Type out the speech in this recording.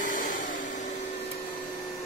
(no speech)